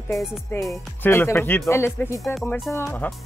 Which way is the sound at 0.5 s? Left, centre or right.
Left.